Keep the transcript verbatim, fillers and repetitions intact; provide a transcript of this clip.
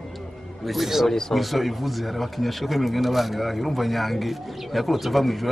Wilson. Wilson ivuze, hari abakinnyi bashika kuri mirongo ine na bangahe. Urumva Nyange yakorotse ava mu ijuru.